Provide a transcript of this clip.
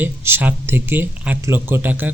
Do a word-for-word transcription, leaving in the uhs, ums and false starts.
সাত থেকে আট লক্ষ টাকা।